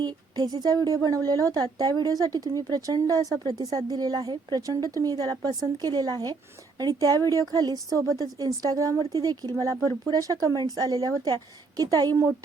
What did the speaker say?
ठेचीचा video बनवलेला होता, त्या व्हिडिओसाठी तुम्ही प्रचंड असा प्रतिसाद दिलेला आहे, प्रचंड तुम्ही त्याला पसंत केलेला आहे. आणि त्या व्हिडिओखाली सोबतच इंस्टाग्रामवरती देखील मला भरपूर अशा कमेंट्स आलेल्या होत्या की ताई, मोठी.